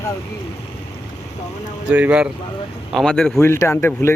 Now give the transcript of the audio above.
তো এবার আমাদের হুইলটা আনতে ভুলে।